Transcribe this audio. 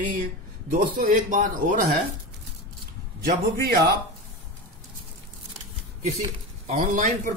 नहीं है। दोस्तों एक बात और है, जब भी आप किसी ऑनलाइन पर।